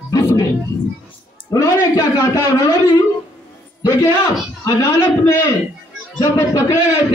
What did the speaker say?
बिस्मिल। उन्होंने क्या कहा था? उन्होंने भी देखिए आप अदालत में जब वो पकड़े गए थे।